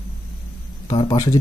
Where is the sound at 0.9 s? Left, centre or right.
Centre.